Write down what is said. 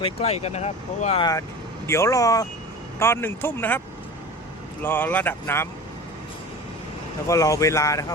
ใกล้ๆกันนะครับ เพราะว่าเดี๋ยวรอตอน1 ทุ่มนะครับ รอระดับน้ำ แล้วก็รอเวลานะครับ